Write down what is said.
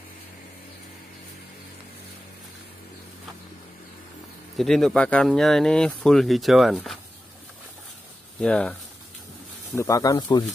Jadi untuk pakannya ini full hijauan. Ya, untuk pakan full hijauan.